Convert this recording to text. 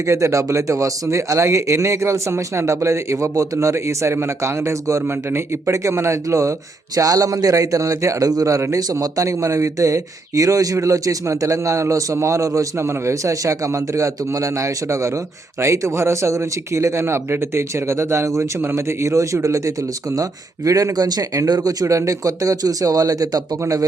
అయితే డబ్బులు అయితే వస్తుంది. అలాగే ఎన్ని ఎకరాలకు సంబంధించిన డబ్బులు అయితే ఇవ్వబోతున్నారు ఈసారి మన కాంగ్రెస్ గవర్నమెంట్ అని ఇప్పటికే మనలో చాలా మంది రైతులు అయితే అడుగుతున్నారండి. సో మొత్తానికి మనం అయితే ఈ రోజు వీడియోలో వచ్చేసి మన తెలంగాణలో సోమవారం రోజున మన వ్యవసాయ శాఖ మంత్రిగా తుమ్మల నాగేశ్వరరావు గారు రైతు భరోసా గురించి కీలకమైన అప్డేట్ అయితే ఇచ్చారు కదా, దాని గురించి మనమైతే ఈ రోజు వీడియోలో అయితే తెలుసుకుందాం. వీడియోని కొంచెం ఎండ్ వరకు చూడండి. కొత్తగా చూసే వాళ్ళైతే తప్పకుండా.